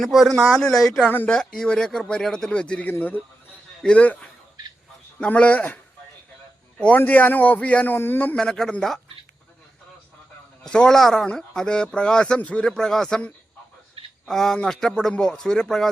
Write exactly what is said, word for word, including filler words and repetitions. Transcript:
ഇപ്പോൾ ഒരു നാല് ലൈറ്റാണ് എന്റെ ഈ ഒരേക്കർ പരേടത്തിൽ വെച്ചിരിക്കുന്നത്. ഇത് നമ്മൾ ഓൺ ചെയ്യാനും ഓഫ് ചെയ്യാനും ഒന്നും മെനക്കെടണ്ട. സോളാറാണ് അത്. പ്രകാശം, സൂര്യപ്രകാശം ആ, നഷ്ടപ്പെടുമ്പോൾ സൂര്യപ്രകാശം.